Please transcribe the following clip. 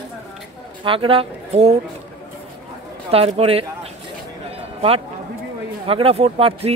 Agra fort, তারপরে Agra fort part 3।